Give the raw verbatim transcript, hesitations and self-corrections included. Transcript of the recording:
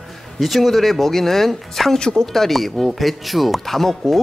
이 친구들의 먹이는 상추 꼭다리, 뭐 배추 다 먹고.